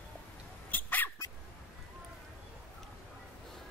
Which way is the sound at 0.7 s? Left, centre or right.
Left.